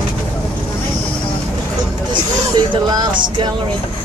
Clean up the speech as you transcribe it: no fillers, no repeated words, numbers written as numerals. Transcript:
This could be the last gallery.